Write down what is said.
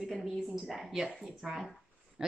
We're going to be using today. Yep, that's right.